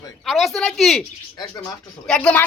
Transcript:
আর আছে নাকি? একদম 800। একদম।